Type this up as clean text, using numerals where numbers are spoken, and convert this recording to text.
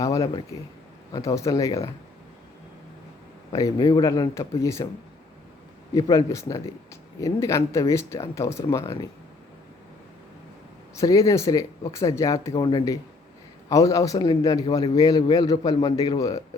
కావాలా మనకి? అంత అవసరం లే కదా. మరి మేము కూడా అలాంటి తప్పు చేసాం. ఇప్పుడు అనిపిస్తుంది అది ఎందుకు అంత వేస్ట్, అంత అవసరమా అని. సరే, ఏదైనా సరే ఒకసారి జాగ్రత్తగా ఉండండి. అవసరం లేని దానికి వాళ్ళకి వేల వేల రూపాయలు మన దగ్గర.